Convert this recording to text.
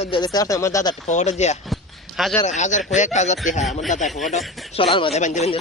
দেখতে পাচ্ছেন আমার দাদার পকেটে দিয়া হাজার হাজার কয়েক হাজার টাকা আমার দাদার পকেট চলার মাঝে বান্ধে বান্ধে।